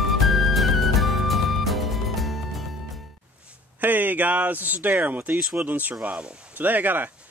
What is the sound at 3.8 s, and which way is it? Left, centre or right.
Speech, right.